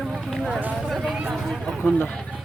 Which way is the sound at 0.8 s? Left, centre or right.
Centre.